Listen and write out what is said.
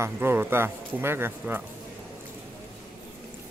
Bro ta pu mek e tunah.